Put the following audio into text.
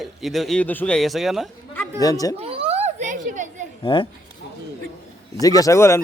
ঈদ শুকাই গেছে কেন? দেখছেন? হ্যাঁ, জিজ্ঞাসা করেন।